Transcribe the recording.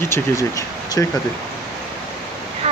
Çekecek. Çek hadi.